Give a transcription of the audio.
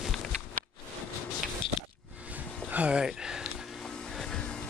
All right.